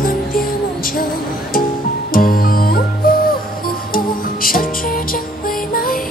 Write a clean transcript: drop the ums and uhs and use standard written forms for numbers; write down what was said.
别梦酒。手指着回。